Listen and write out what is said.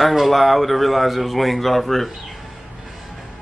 I ain't gonna lie, I would have realized it was wings off rip.